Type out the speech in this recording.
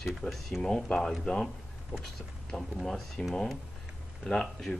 Sais pas, Simon par exemple. Oups, tant pour moi, Simon. Là, je